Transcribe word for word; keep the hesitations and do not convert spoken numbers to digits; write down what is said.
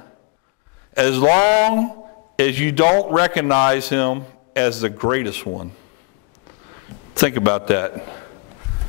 as long as you don't recognize him as the greatest one. Think about that.